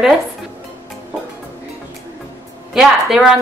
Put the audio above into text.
Yeah, they were on